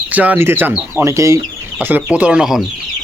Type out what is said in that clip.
বাচ্চা নিতে চান, অনেকেই আসলে প্রতারণা হন।